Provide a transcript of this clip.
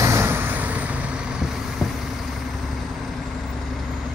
(no speech)